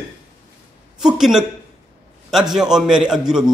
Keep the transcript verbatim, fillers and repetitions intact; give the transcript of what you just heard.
Fukki nag adjoint au maire yi ak juróom.